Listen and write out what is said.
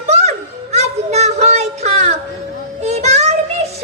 বোন, আজ না হয় থাক, এবার।